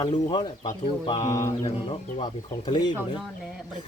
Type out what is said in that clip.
ารลูเฮาแหละ ปลาทู ปลาหยังเนาะ เพราะว่าเป็นของทะเล เขานอนแล้ว บ่ได้